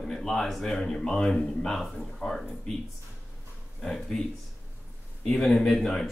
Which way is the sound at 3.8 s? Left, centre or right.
Centre.